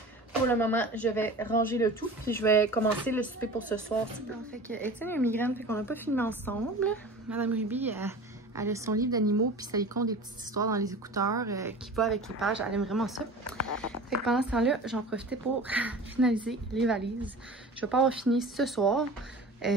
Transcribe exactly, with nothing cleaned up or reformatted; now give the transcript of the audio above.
Pour le moment, je vais ranger le tout, puis je vais commencer le souper pour ce soir. Fait que Étienne a une migraine, fait qu'on n'a pas filmé ensemble. Madame Ruby, elle, elle a son livre d'animaux, puis ça lui conte des petites histoires dans les écouteurs euh, qui va avec les pages. Elle aime vraiment ça. Fait que pendant ce temps-là, j'en profitais pour finaliser les valises. Je vais pas avoir fini ce soir.